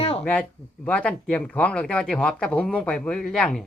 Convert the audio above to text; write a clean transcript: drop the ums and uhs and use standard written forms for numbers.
แม่บ่ทันเตรียมของหรอกแต่ว่าจะหอบแต่ผมลงไปมื้อแรงนี่